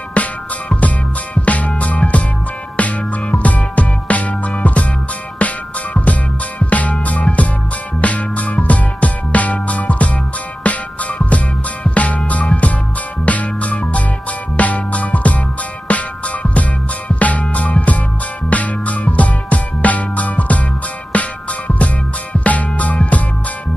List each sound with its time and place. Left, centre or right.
0.1 s music: left
6.7 s music: left
17.1 s music: left